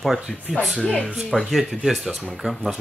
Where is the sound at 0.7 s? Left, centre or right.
Centre.